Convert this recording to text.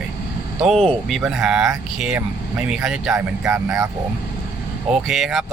ตู้มีปัญหาเคลมไม่มีค่าใช้จ่ายเหมือนกันนะครับผม โอเคครับ